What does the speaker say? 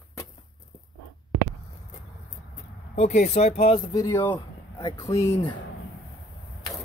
Okay, so I paused the video. I cleaned.